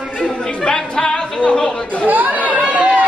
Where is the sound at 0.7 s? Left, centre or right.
Left.